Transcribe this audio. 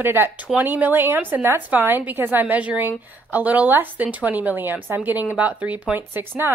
Put it at 20 milliamps, and that's fine because I'm measuring a little less than 20 milliamps. I'm getting about 3.69.